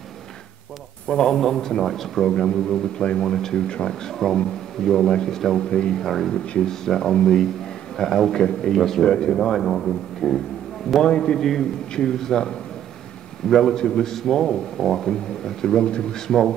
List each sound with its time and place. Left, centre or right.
1.0 s a man's voice: centre
3.0 s speech: left
3.3 s a man's voice: centre
3.6 s speech: left
4.1 s a man's voice: centre
6.0 s a man's voice: centre
13.7 s speech: centre
14.1 s a man's voice: centre